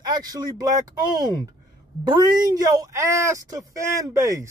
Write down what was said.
Actually black owned. Bring your ass to Fanbase.